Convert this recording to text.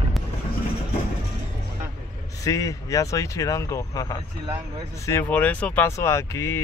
Sí, ya soy chilango. Es chilango, eso. Sí, por eso paso aquí.